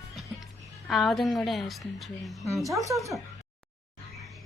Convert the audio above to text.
ఆముదం కూడా వేస్తున్నాను చూడండి. చాలు చాలు చాలు.